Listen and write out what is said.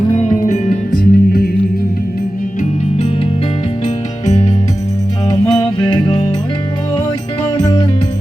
Ama begor hojpana.